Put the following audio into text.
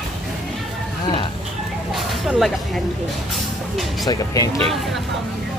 Ah, This one like a pancake. It's like a pancake.